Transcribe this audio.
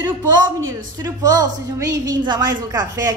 Tudo bom, meninos? Tudo bom? Sejam bem-vindos a mais um café.